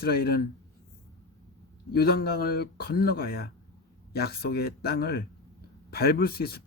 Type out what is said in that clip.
이스라엘은 요단강을 건너가야 약속의 땅을 밟을 수 있을.